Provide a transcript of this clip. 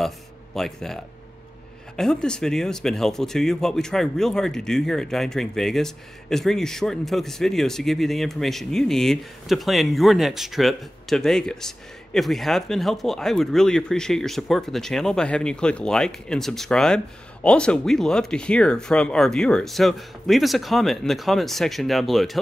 Like that. I hope this video has been helpful to you. What we try real hard to do here at Dine Drink Vegas is bring you short and focused videos to give you the information you need to plan your next trip to Vegas. If we have been helpful, I would really appreciate your support for the channel by having you click like and subscribe. Also, we love to hear from our viewers, so leave us a comment in the comments section down below. Tell